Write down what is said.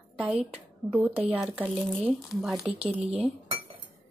Tight dough तैयार कर लेंगे बाटी के लिए।